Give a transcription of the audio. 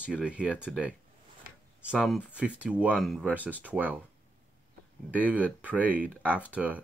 You to hear today. Psalm 51 verses 12. David prayed after